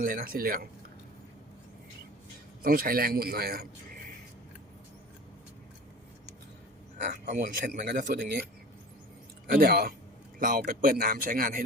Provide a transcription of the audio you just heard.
เลยนะสีเหลือง ต้องใช้แรงหมุนหน่อยนะครับ พอหมุนเสร็จมันก็จะสุดอย่างนี้ แล้วเดี๋ยวเราไปเปิดน้ำใช้งานให้